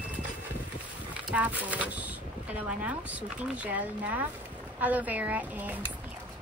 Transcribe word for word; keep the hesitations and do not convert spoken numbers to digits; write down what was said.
Tapos, dalawa ng soothing gel na aloe vera and snail.